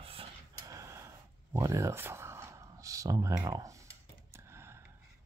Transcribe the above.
What if somehow